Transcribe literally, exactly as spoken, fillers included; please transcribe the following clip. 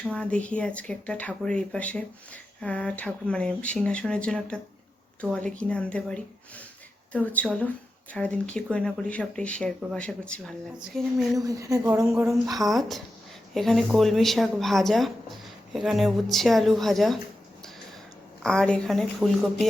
সময় দেখি আজকে একটা ঠাকুরের এই পাশে ঠাকুর মানে সিংহাসনের জন্য একটা তোয়ালে কিনে আনতে পারি। তো চলো সারাদিন কী করে না করি সবটাই শেয়ার করবো, আশা করছি ভালো লাগবে। আজকের মেনু এখানে গরম গরম ভাত, এখানে কলমি শাক ভাজা, এখানে উচ্ছে আলু ভাজা, আর এখানে ফুলকপি।